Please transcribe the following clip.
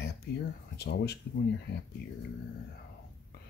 Happier. It's always good when you're happier.